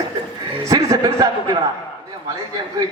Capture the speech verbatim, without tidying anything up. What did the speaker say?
சிறுசு பெருசாக்க கூடியவனா. மலேசியா.